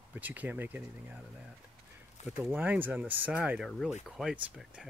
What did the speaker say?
But you can't make anything out of that. But the lines on the side are really quite spectacular.